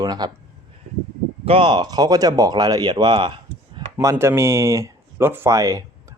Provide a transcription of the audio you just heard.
นะครับ ก็เขาก็จะบอกรายละเอียดว่า มันจะมีรถไฟ